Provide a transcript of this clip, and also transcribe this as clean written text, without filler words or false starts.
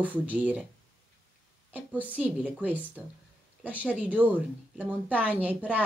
Fuggire. È possibile questo? Lasciare i giorni, la montagna, i prati.